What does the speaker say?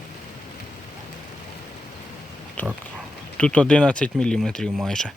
Так. Тут 11 мм майже.